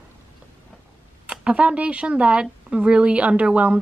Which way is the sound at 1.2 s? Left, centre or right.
Right.